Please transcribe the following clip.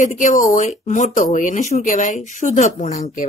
કેવો હોય? મોટો હોય. એને શું કહેવાય? શુદ્ધ અપૂર્ણાંક કહેવાય.